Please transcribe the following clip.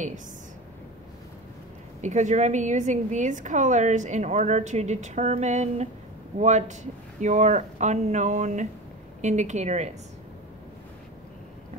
Because you're going to be using these colors in order to determine what your unknown indicator is.